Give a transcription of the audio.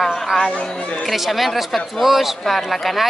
El creixement respectuós per la canalla.